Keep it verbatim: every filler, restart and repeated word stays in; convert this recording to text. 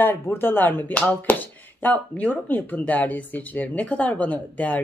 Buradalar mı? Bir alkış. Ya yorum yapın değerli izleyicilerim. Ne kadar bana değer